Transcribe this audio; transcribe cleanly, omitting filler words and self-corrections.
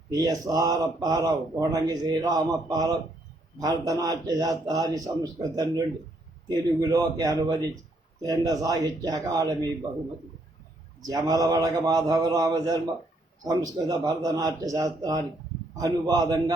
PSR Apparao, Konangi శ్రీరామప్పారావు Bharatanatya శాస్త్రాన్ని సంస్కృతం నుండి తెలుగులోకి అనువదించి కేంద్ర సాహిత్య అకాడమీ బహుమతి. జమలవడక మాధవరామ శర్మ సంస్కృత భరతనాట్య శాస్త్రాన్ని అనువాదంగా.